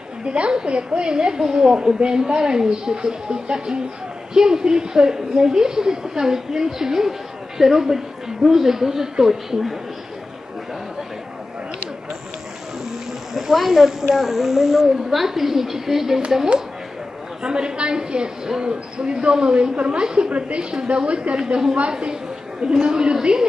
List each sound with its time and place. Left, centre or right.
0.2 s a woman's voice: right; by 9.8 s centre
13.3 s a woman's voice: centre
17.4 s a woman's voice: right
21.4 s a woman's voice: centre